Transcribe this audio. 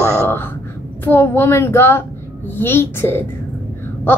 Poor woman got yeeted.